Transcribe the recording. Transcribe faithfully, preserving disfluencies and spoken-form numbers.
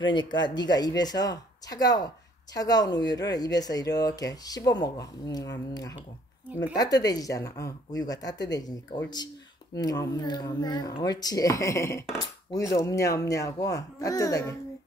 그러니까 네가 입에서 차가워 차가운 우유를 입에서 이렇게 씹어 먹어. 음, 음 하고. 그러면 따뜻해지잖아. 어, 우유가 따뜻해지니까 옳지. 음, 음, 음, 옳지. 우유도 음냐 음냐 하고 따뜻하게.